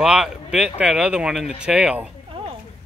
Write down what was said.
Bit that other one in the tail. Oh.